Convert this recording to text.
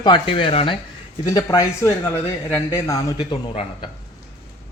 Party wear ആണ്. ഇതിന്റെ price വരുന്നുള്ളത് 2490 ആണ് കേട്ടോ.